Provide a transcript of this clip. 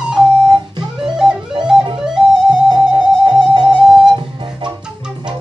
(no speech)